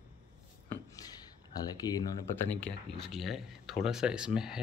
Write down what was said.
हालांकि इन्होंने पता नहीं क्या यूज़ किया है, थोड़ा सा इसमें है।